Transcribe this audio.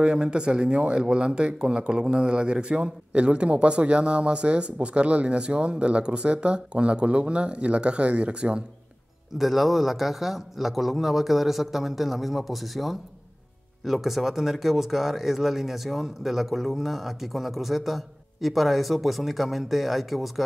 Previamente se alineó el volante con la columna de la dirección. El último paso ya nada más es buscar la alineación de la cruceta con la columna y la caja de dirección. Del lado de la caja, la columna va a quedar exactamente en la misma posición. Lo que se va a tener que buscar es la alineación de la columna aquí con la cruceta. Y para eso pues únicamente hay que buscar